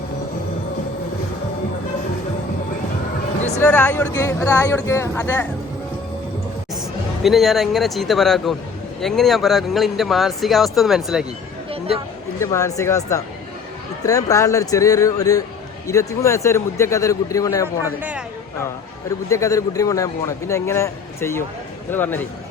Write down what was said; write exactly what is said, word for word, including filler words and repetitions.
ജിസിലൊരായി കൊടുക്ക്, ഒരായി കൊടുക്ക്. അതെ, പിന്നെ ഞാൻ എങ്ങനെ ചീത്ത പരാക്കും, എങ്ങനെ ഞാൻ പരാക്കും? നിങ്ങൾ എന്റെ മാനസികാവസ്ഥ ഒന്ന് മനസ്സിലാക്കി. എന്റെ എന്റെ മാനസികാവസ്ഥ, ഇത്രയും പ്രായമുള്ള ഒരു ചെറിയൊരു ഒരു ഇരുപത്തിമൂന്ന് വയസ്സായ ഒരു ബുദ്ധിയൊക്കാത്ത ഒരു കുട്ടിനെ കൊണ്ട് ഞാൻ പോണത്. ആ, ഒരു ബുദ്ധിയൊക്കാത്ത ഒരു കുട്ടിനെ കൊണ്ട് ഞാൻ പോണത്. പിന്നെ എങ്ങനെ ചെയ്യും? നിങ്ങൾ പറഞ്ഞേ.